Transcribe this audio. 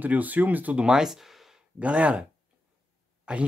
Entre os filmes e tudo mais. Galera, a gente